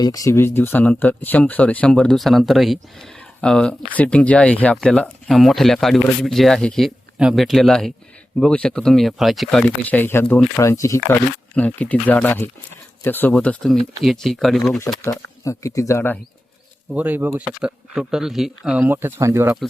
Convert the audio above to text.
120 दिवसानंतर, sorry, 100 दिवसानंतरही setting जे आहे हे आपल्याला मोठ्याल्या काडीवरच जे आहे हे भेटलेलं आहे. बघू शकता तुम्ही या फळाची काडी कशी आहे. ह्या दोन फळांची ही काडी किती जाड आहे. त्यासोबतच तुम्ही याची काडी बघू शकता किती जाड आहे. वरही बघू शकता, टोटल ही मोठ्याच फांदीवर आपलं.